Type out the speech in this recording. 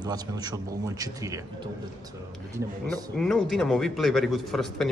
20 минут счет был 0-4. No, Dinamo, we play very good first 20.